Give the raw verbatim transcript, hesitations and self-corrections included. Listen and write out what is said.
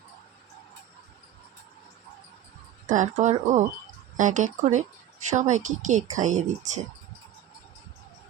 তারপর ও এক এক করে সবাইকে কেক খাইয়ে দিচ্ছে।